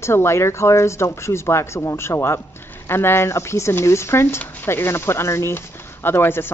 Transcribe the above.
To lighter colors, don't choose black so it won't show up. And then a piece of newsprint that you're going to put underneath, otherwise it's